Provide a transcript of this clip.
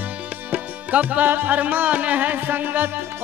کپک ارمان ہے سنگت۔